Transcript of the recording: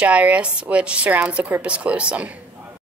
Gyrus, which surrounds the corpus callosum.